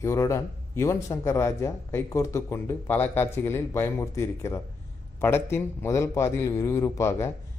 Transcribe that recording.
இவருடன் யுவன் சங்கர் ராஜா கைகோர்த்து கொண்டு பல காட்சிகளில் பயமுறுத்தி இருக்கிறார். படத்தின் முதல் பாதியில் விறுவிறுப்பாக.